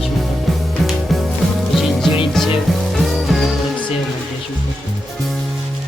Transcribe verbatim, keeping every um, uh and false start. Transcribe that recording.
ઉપર. પછી ઝીણી સેવ, થોડીક સેવ નાખી દઈશું ઉપર.